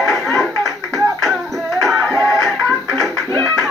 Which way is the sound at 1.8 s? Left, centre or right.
Centre.